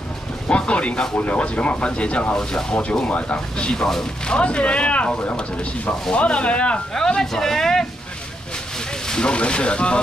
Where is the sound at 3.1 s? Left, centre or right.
Left.